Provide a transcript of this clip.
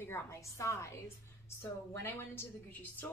Figure out my size. So when I went into the Gucci store,